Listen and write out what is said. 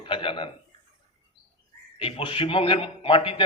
জানান। এই পশ্চিমবঙ্গের মাটিতে।